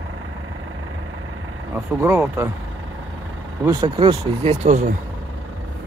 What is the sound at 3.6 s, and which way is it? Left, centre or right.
Speech, centre.